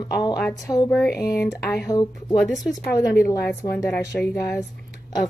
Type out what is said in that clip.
All October, and I hope, well, this was probably going to be the last one that I show you guys of.